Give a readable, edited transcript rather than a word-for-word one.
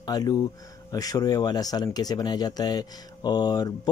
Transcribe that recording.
आलू शोरबे वाला सालन कैसे बनाया जाता है और।